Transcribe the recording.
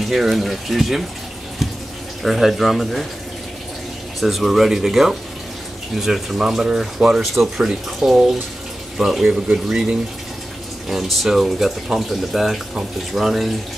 Here in the refugium, our hydrometer says we're ready to go. Here's our thermometer. Water's still pretty cold, but we have a good reading. And so we got the pump in the back. Pump is running.